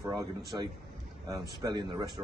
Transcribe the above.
For argument's sake, spelling the restaurant.